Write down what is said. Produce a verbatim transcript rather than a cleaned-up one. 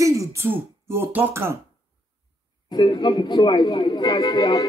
You do, you talk am. Say no be so I do. I say.